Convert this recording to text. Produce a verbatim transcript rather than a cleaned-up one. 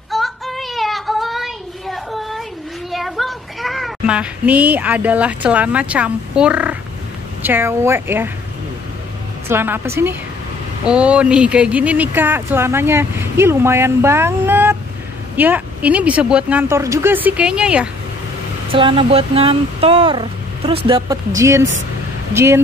Oh, oh iya, oh iya, oh iya, bongkar. Nah, ini adalah celana campur cewek ya. Celana apa sih nih? Oh, nih kayak gini nih Kak celananya. Ih, lumayan banget. Ya, ini bisa buat ngantor juga sih kayaknya ya. Celana buat ngantor. Terus dapet jeans. Jeans.